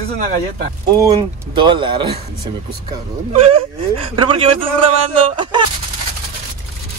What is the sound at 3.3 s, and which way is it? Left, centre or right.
Speech, centre.